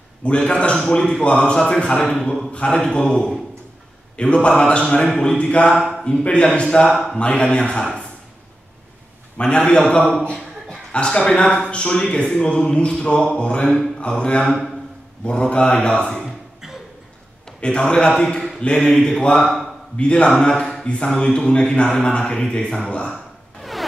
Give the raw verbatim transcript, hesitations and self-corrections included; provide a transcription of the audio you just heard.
Gure elkartasun politikoa gauzatzen jarraituko, jarraituko dugu. Europar Batasunaren politika imperialista mahai gainean jarriz. Baina argi daukagu, askapenak soilik ezingo du munstro horren aurrean borroka irabazi. Eta horregatik lehen egitekoa bidelagunak izango ditugunekin harremanak egitea izango da.